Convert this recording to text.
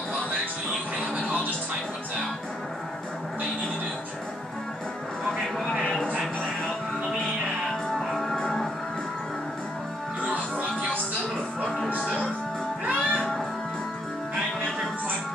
Well, actually, you have it. I'll just type what's out that you need to do. Okay, go ahead, type it out. Let me, You wanna fuck yourself? You wanna fuck yourself? I never fucked.